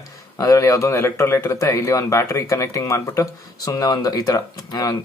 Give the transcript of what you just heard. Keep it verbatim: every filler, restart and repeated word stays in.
ಅದರಲ್ಲಿ ಯಾವುದೋ ಒಂದು ಎಲೆಕ್ಟ್ರೋಲೈಟ್ ಇರುತ್ತೆ. ಇಲ್ಲಿ ಒಂದು ಬ್ಯಾಟ್ರಿ ಕನೆಕ್ಟಿಂಗ್ ಮಾಡ್ಬಿಟ್ಟು ಸುಮ್ಮನೆ ಒಂದು ಈ ತರ.